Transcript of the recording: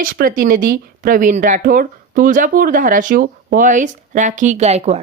प्रतिनिधी प्रवीण राठोड, तुळजापूर धाराशिव, व्हॉइस राखी गायकवाड.